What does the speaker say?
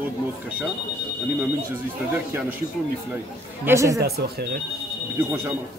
מאוד מאוד קשה. אני מאמין שזה יסתדר, כי האנשים פה הם נפלאים. מה אתם תעשו אחרת? בדיוק כמו שאמרתי.